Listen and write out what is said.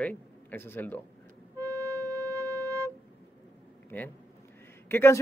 Ese es el do. Bien. ¿Qué canción?